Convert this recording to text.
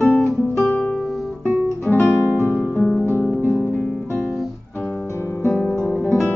(no speech)